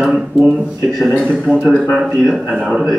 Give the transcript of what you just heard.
Un excelente punto de partida a la hora de